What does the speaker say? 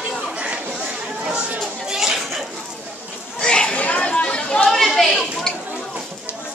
Motivate.